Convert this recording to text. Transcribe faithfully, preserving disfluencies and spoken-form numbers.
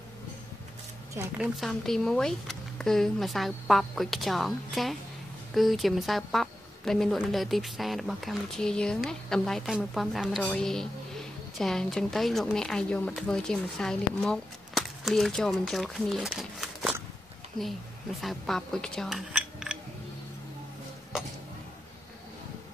ចាគ្រឿងផ្សំទីមួយគឺម្សៅប៉ប់គុជខ្យងចាគឺជាម្សៅប៉ប់ដែលមានលក់នៅលើទីផ្សាររបស់កម្ពុជាយើងណាតម្លៃតែមួយពាន់ប្រាំរយទេចាអញ្ចឹងទៅលោកអ្នកអាចយកមកធ្វើជាម្សៅលាបមុខលាយចូលបញ្ចូលគ្នាចានេះម្សៅប៉ប់គុជខ្យង។